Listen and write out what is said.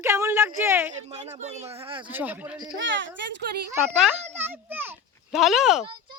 কেমন লাগছে? চেঞ্জ করি। পাপা ভালো?